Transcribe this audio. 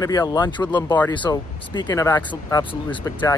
To be at Lunch with Lombardi. So speaking of absolutely spectacular.